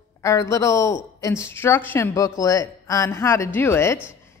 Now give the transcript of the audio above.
Our little instruction booklet on how to do it.